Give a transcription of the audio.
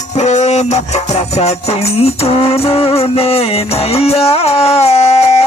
ప్రేమ ప్రకటింతును నేనయ్యా.